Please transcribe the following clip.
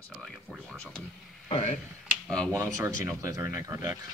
So I get 41 or something. Alright. One Upstart, you know, play a 39 card deck.